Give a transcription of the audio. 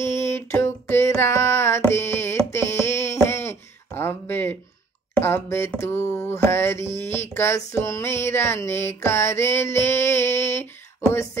ठुकरा देते हैं। अब तू हरि का सुमिरन कर ले, उस।